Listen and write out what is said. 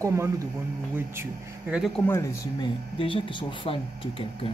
Comment nous devons louer Dieu. Regardez comment les humains, des gens qui sont fans de quelqu'un.